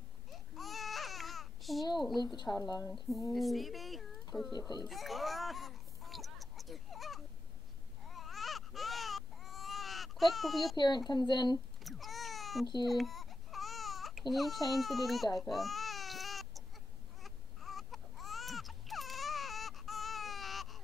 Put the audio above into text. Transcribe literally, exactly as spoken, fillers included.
Can you leave the child alone? Can you go here, please? Quick, before your parent comes in. Thank you. Can you change the dirty diaper?